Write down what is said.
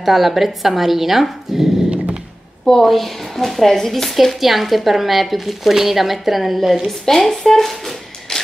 Alla brezza marina. Poi ho preso i dischetti anche per me più piccolini da mettere nel dispenser.